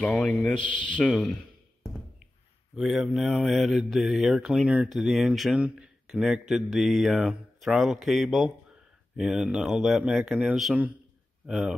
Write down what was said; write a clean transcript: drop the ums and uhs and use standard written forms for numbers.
Installing this soon. We have now added the air cleaner to the engine, connected the throttle cable and all that mechanism.